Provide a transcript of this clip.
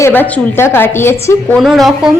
এবার চুলটা কাটিয়েছি, কোনো রকম।